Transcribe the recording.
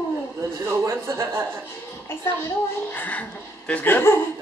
The little ones. I saw little ones. Tastes good?